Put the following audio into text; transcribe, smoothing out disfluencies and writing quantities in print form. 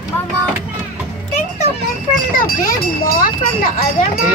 Mama, I think the one from the big mall from the other mall.